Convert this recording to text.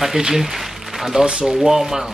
Packaging and also wall mount.